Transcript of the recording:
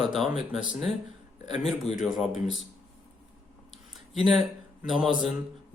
Devam etmesini emir buyuruyor Rabbimiz. Yine namazın,